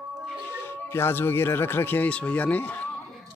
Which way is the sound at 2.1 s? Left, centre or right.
Left.